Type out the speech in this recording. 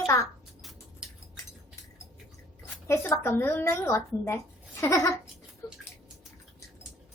될 수밖에 없는 운명인 것 같은데.